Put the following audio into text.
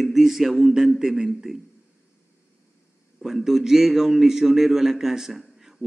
Bendice abundantemente. Cuando llega un misionero a la casa,